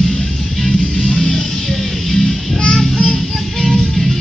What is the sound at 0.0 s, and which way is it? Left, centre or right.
Music, centre.